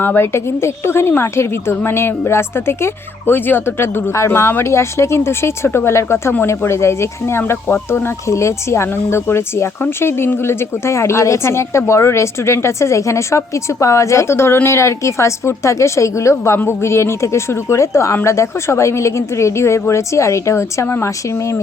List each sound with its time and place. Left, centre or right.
0.0 s a woman's voice: left
20.8 s speech: left